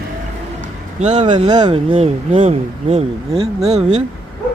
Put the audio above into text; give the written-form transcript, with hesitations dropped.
Ne haber, ne haber, ne haber, ne haber, ne haber, ne haber?